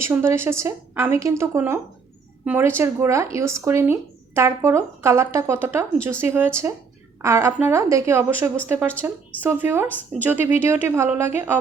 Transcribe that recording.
সুন্দর এসেছে। আমি কিন্তু কোনো মরিচের গুঁড়া ইউজ করিনি, তারপরও কালারটা কতটা জুসি হয়েছে আর আপনারা দেখে অবশ্যই বুঝতে পারছেন। সো ভিউয়ার্স, যদি ভিডিওটি ভালো লাগে।